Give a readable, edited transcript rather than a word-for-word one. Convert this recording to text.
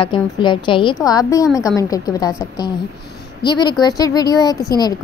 इलाके में फ्लैट चाहिए तो आप भी हमें कमेंट करके बता सकते हैं। ये भी रिक्वेस्टेड वीडियो है, किसी ने।